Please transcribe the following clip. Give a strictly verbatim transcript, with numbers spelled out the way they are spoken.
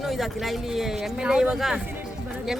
ಇದಾಗ್ತಿಲ್ಲ. ಇಲ್ಲಿ M L A ಇವಾಗ M.